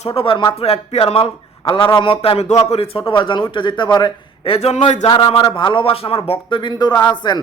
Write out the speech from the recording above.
ছোট ভাইয়ের মাত্র এক পেয়ার মাল, আল্লাহর রহমতে আমি দোয়া করি ছোট ভাই যেন উঠে যেতে পারে। এজন্যই যারা আমার ভালোবাসে, আমার ভক্তবিন্দুরা আছেন।